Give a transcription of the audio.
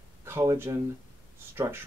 Collagen structure.